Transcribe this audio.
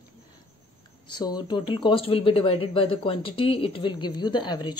So total cost will be divided by the quantity. It will give you the average.